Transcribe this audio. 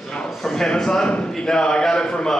From Amazon? No, I got it from